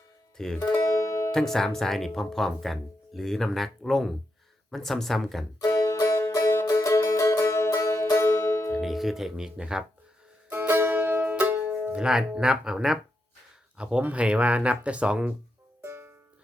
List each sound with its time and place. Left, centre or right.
0.3 s speech: centre
0.6 s music: left
1.3 s speech: centre
5.5 s music: left
8.7 s speech: centre
10.5 s music: right
11.9 s speech: centre
15.8 s music: right